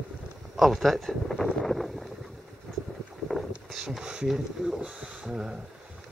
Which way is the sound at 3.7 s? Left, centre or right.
Centre.